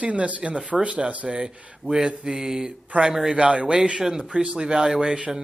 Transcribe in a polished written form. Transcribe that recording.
Seen this in the first essay with the primary valuation, the priestly valuation.